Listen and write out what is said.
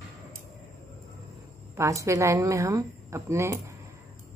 पांचवें लाइन में हम अपने